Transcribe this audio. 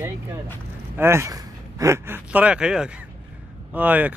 الطريق ياك. ياك.